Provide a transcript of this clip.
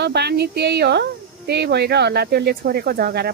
बानी त्यही हो, त्यही भएर होला त्यसले छोडेको झगडा।